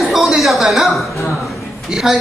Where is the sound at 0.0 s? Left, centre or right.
Centre.